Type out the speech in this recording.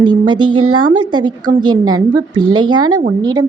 நிம்மதியில்லாமல் தவிக்கும் என் அன்பு பிள்ளையான உன்னிடம்.